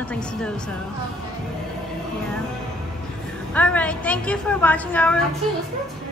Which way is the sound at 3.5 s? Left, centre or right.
Centre.